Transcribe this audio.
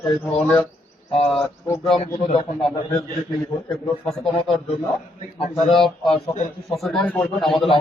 এই ধরনের প্রোগ্রামগুলো যখন আমরা প্রেস ব্রিফিং করি, এগুলো সচেতনতার জন্য আপনারা সকলকে সচেতন করবেন। আমাদের।